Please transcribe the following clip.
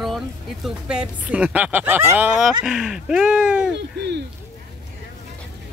Ron y tu Pepsi.